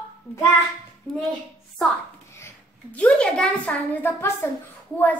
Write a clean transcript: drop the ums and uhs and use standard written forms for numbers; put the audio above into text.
Ganesan. Junior Ganesan is the person who has